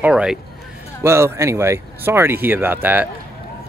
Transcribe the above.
All right. Well, anyway, sorry to hear about that.